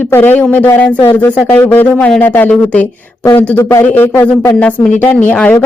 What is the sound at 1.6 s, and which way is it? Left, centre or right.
A woman's voice, left.